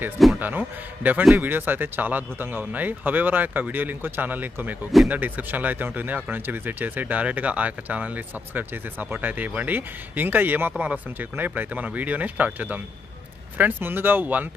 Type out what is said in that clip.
చేస్తూ ఉంటాను. Definitely videos అయితే చాలా అద్భుతంగా ఉన్నాయి. హవెవర్ ఆ యొక్క video link, channel link మీకు కింద డిస్క్రిప్షన్లో అయితే ఉంటుంది. అక్కడ నుంచి విజిట్ చేసి డైరెక్ట్గా ఆ యొక్క ఛానల్ని సబ్స్క్రైబ్ చేసి సపోర్ట్ అయితే ఇవ్వండి. ఇంకా ఏమాత్రం ఆలస్యం చేయకుండా ఇప్పుడైతే మన వీడియోని స్టార్ట్ చేద్దాం. ఫ్రెండ్స్, ముందుగా వన్